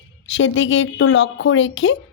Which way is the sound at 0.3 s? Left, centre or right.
Left.